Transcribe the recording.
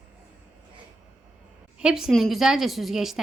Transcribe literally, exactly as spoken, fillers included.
Hepsini güzelce süzgeçten